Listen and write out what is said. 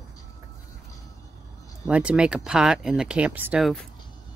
Went to make a pot in the camp stove.